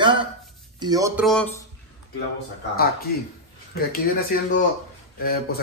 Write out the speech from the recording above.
Y otros clavos acá. Aquí, que aquí viene siendo, pues.